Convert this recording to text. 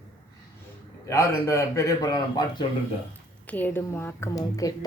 யார் இந்த பெரிய புராணம் பாட்டு சொல்கிறது? கேடும் ஆக்கமும் கெட்ட.